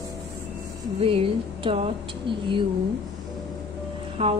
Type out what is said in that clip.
Will taught you how.